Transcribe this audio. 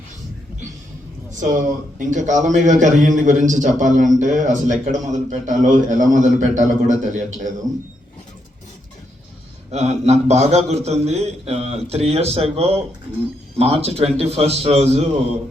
So ఇంకా కాలమేగా కరిగింది గురించి చెప్పాలంటే అసలు ఎక్కడ మొదలు పెట్టాలో, ఎలా మొదలు పెట్టాలో కూడా తెలియట్లేదు. నాకు బాగా గుర్తుంది, 3 years ago March 21 రోజు.